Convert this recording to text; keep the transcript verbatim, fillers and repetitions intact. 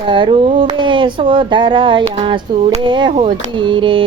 રૂવે સોધરાયા સુડે હોજી રે.